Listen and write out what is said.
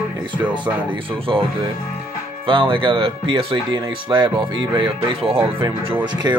He still signed these, so it's all good. Finally, I got a PSA DNA slab off eBay of Baseball Hall of Famer George Kell.